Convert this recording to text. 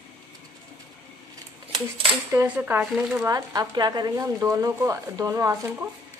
इस तरह से काटने के बाद आप क्या करेंगे, हम दोनों आसन को।